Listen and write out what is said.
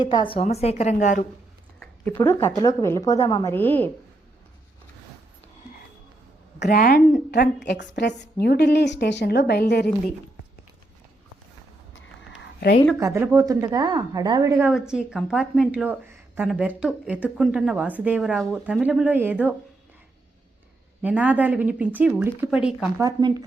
సోమశేఖరం గారు. ఇప్పుడు కథలోకి వెళ్ళిపోదామా మరి? Grand trunk express New Delhi స్టేషన్లో బయలుదేరింది. రైలు కదలబోతుండగా హడావిడిగా వచ్చి కంపార్ట్మెంట్లో తన బెర్తు వెతుక్కుంటున్న వాసుదేవరావు తమిళంలో ఏదో నినాదాలు వినిపించి ఉలిక్కిపడి కంపార్ట్మెంట్.